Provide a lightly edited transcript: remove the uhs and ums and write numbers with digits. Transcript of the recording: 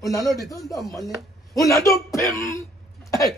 Una no return that money. Una don pay. Hey.